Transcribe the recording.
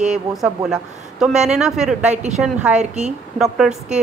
ये वो सब बोला। तो मैंने ना फिर डाइटिशियन हायर की, डॉक्टर्स के।